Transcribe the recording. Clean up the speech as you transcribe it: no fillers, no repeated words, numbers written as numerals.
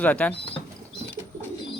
Zaten.